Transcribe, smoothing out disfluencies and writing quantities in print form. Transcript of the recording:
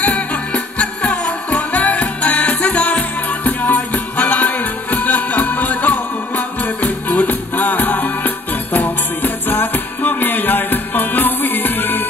อันน้องตัวเล็กแต่เสียใจ อะไรจะกลับเลยต้องคงหวังให้เป็นคุณนายแต่ต้องเสียใจเพราะเมียใหญ่ของเขามี